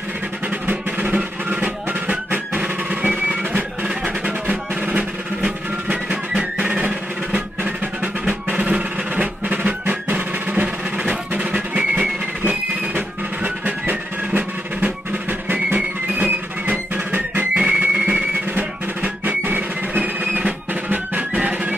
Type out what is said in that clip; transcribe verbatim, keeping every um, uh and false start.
(no speech)